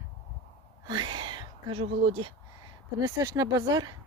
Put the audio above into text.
Ой, кажу Володі, понесеш на базар?